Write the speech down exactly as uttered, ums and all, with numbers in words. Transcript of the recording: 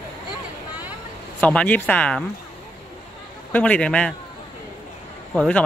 สองพันยี่สิบสาม เพิ่งผลิตเองแม่ หมดปี